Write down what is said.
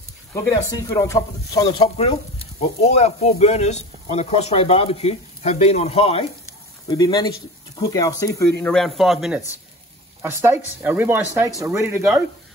Look at our seafood on the top grill. Well, all our four burners on the Crossrail barbecue have been on high. We've been managed to cook our seafood in around 5 minutes. Our steaks, our ribeye steaks are ready to go.